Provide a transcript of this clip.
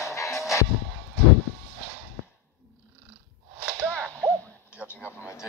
Catching up on my